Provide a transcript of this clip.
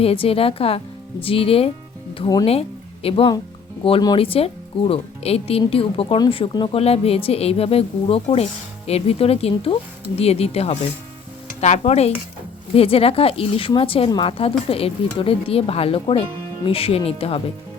ভেজে রাখা জিরে, ধনে এবং গোলমরিচের গুঁড়ো, এই তিনটি উপকরণ শুকনো কলায় ভেজে এইভাবে গুঁড়ো করে এর ভিতরে কিন্তু দিয়ে দিতে হবে। তারপরেই ভেজে রাখা ইলিশ মাছের মাথা দুটো এর ভিতরে দিয়ে ভালো করে মিশিয়ে নিতে হবে।